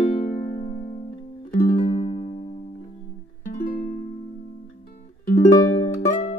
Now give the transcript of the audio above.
(no speech)